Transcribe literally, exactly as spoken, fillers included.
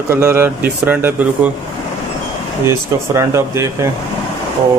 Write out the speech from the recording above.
Colour है, different है बिल्कुल। ये इसका फ्रंट आप देखें और।